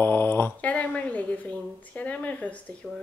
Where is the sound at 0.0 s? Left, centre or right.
Left.